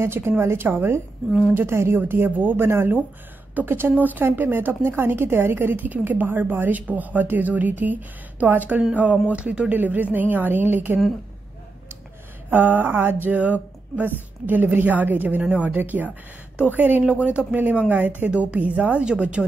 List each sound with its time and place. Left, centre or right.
0.0 s a woman's voice: right
2.6 s a woman's voice: right
12.4 s a woman's voice: right